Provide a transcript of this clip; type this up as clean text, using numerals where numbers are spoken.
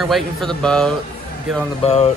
Waiting for the boat, get on the boat.